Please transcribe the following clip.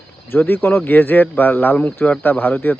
যদি কোনো গেজেট বা লাল মুক্তিবার্তা ভারতীয়।